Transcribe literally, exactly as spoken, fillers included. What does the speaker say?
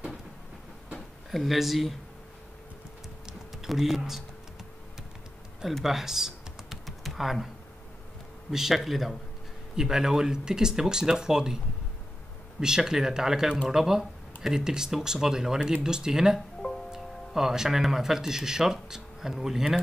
الذي تريد البحث عنه بالشكل دوت. يبقى لو ال text box ده فاضي بالشكل ده، تعالى كده نجربها. ادي ال text box فاضي، لو أنا جيت دوست هنا، آه عشان أنا ما قفلتش الشرط، هنقول هنا.